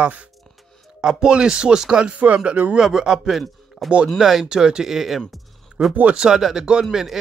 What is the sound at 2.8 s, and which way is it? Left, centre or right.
A man's voice, centre.